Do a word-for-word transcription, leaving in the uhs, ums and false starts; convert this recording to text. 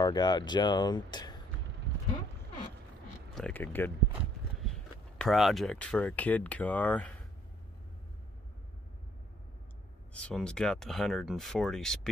Got junked. Make a good project for a kid car. This one's got the hundred and forty speed.